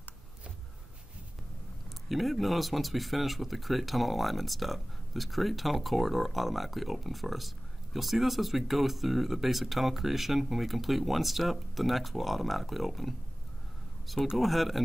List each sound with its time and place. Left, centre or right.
2.0 s speech: centre
14.3 s speech: centre